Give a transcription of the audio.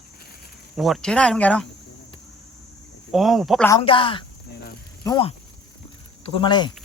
โหวดใช้ได้เหมือนกันเนาะ โอ้ พบหลาวเหมือนกัน นัว ทุกคนมาเลย